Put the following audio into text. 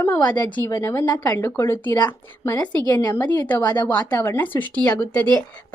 ಸುಗಮವಾದ ಜೀವನವನ್ನು ಕಂಡುಕೊಳ್ಳುತ್ತೀರಾ. ಮನಸ್ಸಿಗೆ ನೆಮ್ಮದಿಯುತವಾದ ವಾತಾವರಣ ಸೃಷ್ಟಿಯಾಗುತ್ತದೆ.